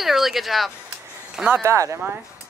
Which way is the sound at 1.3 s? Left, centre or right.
Centre.